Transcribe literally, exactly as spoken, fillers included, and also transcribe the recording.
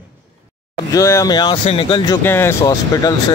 अब जो है हम यहाँ से निकल चुके हैं इस हॉस्पिटल से।